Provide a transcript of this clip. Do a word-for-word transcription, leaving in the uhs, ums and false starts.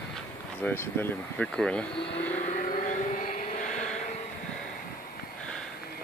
Заячья долина. Прикольно.